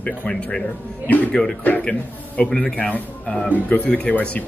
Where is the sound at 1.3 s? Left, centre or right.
Centre.